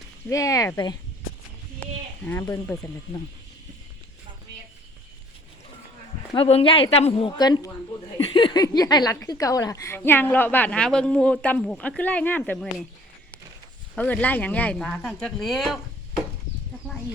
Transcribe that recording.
แว่ไป หาเบิ่งไปสนุกน้อง มาเบิ่งยายตำหูกัน ยายหลัดคือเก่าล่ะย่างเลาะบ้านหาเบิ่งหมู่ตำหูกอ่ะคือลายงามแต่มื้อนี้ เขาเอิ้นลายหยังยายนี่ ตาตั้งจักเลี้ยว จักไล่